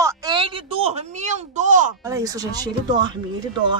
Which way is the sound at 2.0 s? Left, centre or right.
Centre.